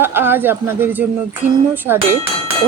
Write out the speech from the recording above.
আজ আপনাদের জন্য ভিন্ন স্বাদের।